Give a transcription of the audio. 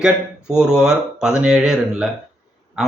Wicket 4 over 17 ரன்னில்.